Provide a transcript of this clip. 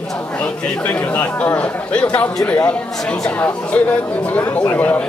OK，thank you 晒。啊，呢個膠片嚟㗎，啊，所以咧小心啲保護佢啊。